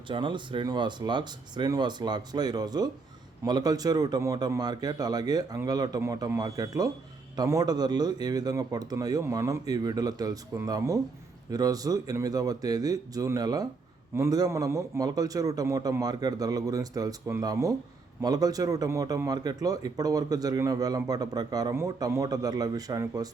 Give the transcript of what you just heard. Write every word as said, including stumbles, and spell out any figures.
Channel Srinivas lakhs. Srinivas లాక్స్లో ఈరోజు Molakalacheruvu tomato market అలాగే అంగళ్ళ tomato మార్కెట్లో టమోటా ధరలు ఏ విధంగా పడుతున్నాయో మనం ఈ వీడియోలో తెలుసుకుందాము. ఈరోజు ఎనిమిదవ తేదీ జూన్ నెల. ముందుగా మనము మొలకలచెరువు టమోటా మార్కెట్ ధరల గురించి తెలుసుకుందాము. మొలకలచెరువు టమోటా మార్కెట్లో ఇప్పటి వరకు జరిగిన వేలంపాట ప్రకారము టమోటా ధరల విషయానికి వస్తే.